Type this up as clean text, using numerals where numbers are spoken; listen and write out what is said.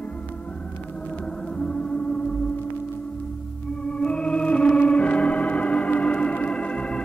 (no speech)